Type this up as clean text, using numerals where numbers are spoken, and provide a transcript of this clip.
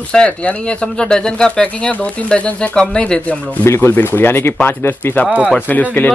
Set, यानी ये समझो डजन का पैकिंग है, 2-3 डजन से कम नहीं देते हम लोग। बिल्कुल बिल्कुल, यानी कि 5-10 पीस आपको पर्सनली उसके लिए।